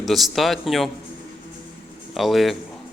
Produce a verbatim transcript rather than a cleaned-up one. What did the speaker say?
Достатньо, але.